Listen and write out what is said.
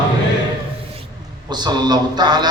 ওয়া সাল্লাল্লাহু তাআলা।